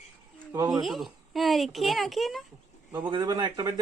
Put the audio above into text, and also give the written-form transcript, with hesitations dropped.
বাবু একটু দাও। হ্যাঁ, খেয়ে নাও, খেয়ে নাও। বাবুকে দেবে না একটা?